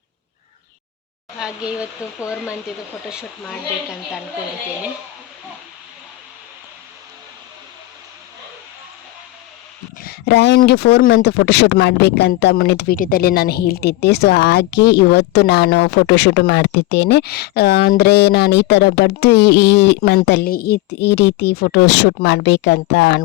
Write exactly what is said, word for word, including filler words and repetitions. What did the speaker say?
ಹಾಗೆ ಇವತ್ತು four month ಇದು ಫೋಟೋಶೂಟ್ ಮಾಡಬೇಕಂತ ಅಂದ್ಕೊಂಡಿದ್ದೇನೆ. ರಾಯನ್ಗೆ four month photoshoot ಮಾಡಬೇಕಂತ ಮೊನ್ನೆದು ವಿಡಿಯೋದಲ್ಲಿ ನಾನು ಹೇಳ್ತಿದ್ದೆ. ಸೊ ಹಾಗೆ ಇವತ್ತು ನಾನು ಫೋಟೋಶೂಟ್ ಮಾಡ್ತಿದ್ದೇನೆ. ಅಂದರೆ ನಾನು ಈ ಥರ ಬರ್ದು ಈ ಮಂತಲ್ಲಿ ಈ ಈ ರೀತಿ ಫೋಟೋಶೂಟ್ ಮಾಡಬೇಕಂತ.